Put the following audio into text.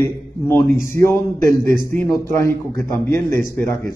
Premonición del destino trágico que también le espera a Jesús.